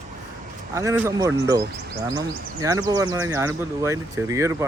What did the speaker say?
അങ്ങനെ ഒരു സംഭവം ഉണ്ടോ? കാരണം ഞാനിപ്പോൾ പറഞ്ഞത്, ഞാനിപ്പോൾ ദുബായിന്റെ ചെറിയൊരു